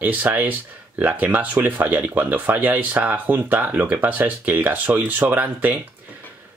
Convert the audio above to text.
Esa es la que más suele fallar, y cuando falla esa junta, lo que pasa es que el gasoil sobrante